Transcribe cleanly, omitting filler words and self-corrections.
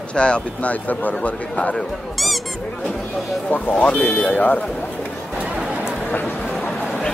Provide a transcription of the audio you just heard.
अच्छा है आप इतना इतना भर भर के खा रहे हो। और ले लिया यार।